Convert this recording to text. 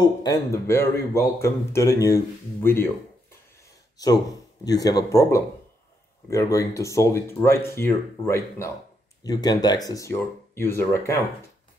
And very welcome to the new video. So, you have a problem. We are going to solve it right here, right now. You can't access your user account.